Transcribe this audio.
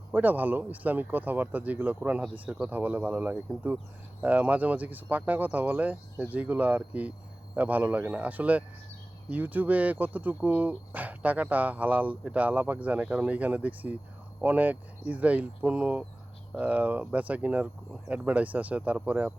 ওইটা ভালো, ইসলামিক কথাবার্তা যেগুলো কোরআন হাদিসের কথা বলে ভালো লাগে। কিন্তু মাঝে মাঝে কিছু পাকনা কথা বলে যেগুলো আর কি ভালো লাগে না। আসলে ইউটিউবে কতটুকু টাকাটা হালাল এটা আল্লাহ পাক জানে, কারণ এইখানে দেখছি অনেক ইসরায়েল পণ্য বেচা কেনার অ্যাডভার্টাইজ আসে, তারপরে।